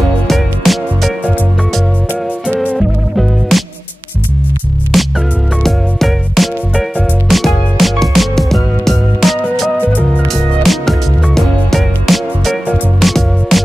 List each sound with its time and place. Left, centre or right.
0.3 s music: centre
2.5 s music: left
3.2 s music: centre
4.9 s music: centre